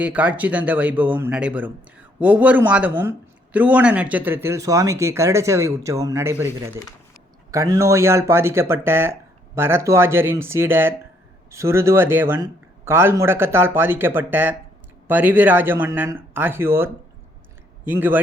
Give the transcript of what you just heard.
காட்சி தந்த வைபவம் நடைபெறும். ஒவ்வொரு மாதமும் திருவோண நட்சத்திரத்தில் சுவாமிக்கு கருட சேவை உற்சவம் நடைபெறுகிறது. கண்ணோயால் பாதிக்கப்பட்ட பரத்வாஜரின் சீடர் சுருதுவ தேவன், கால் முடக்கத்தால் பாதிக்கப்பட்ட பரிவிராஜ மன்னன் ஆகியோர் இங்கு.